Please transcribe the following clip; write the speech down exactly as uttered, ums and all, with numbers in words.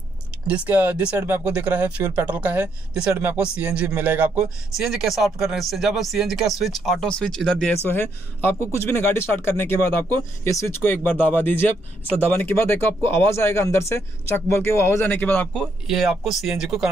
जिसके जिस साइड में आपको दिख रहा है फ्यूल पेट्रोल का है, जिस साइड में आपको C N G मिलेगा। आपको C N G कैसा ऑप्ट करना है, इससे जब आप C N G का switch auto switch इधर दिया सो है, आपको कुछ भी नहीं, गाड़ी स्टार्ट करने के बाद आपको ये स्विच को एक बार दबा दीजिए। आप ऐसा दबाने के बाद एक आपको आवाज़ आएगा अंदर से चक बोल के, वो आवाज़ आने के बाद आपको ये आपको C N G को।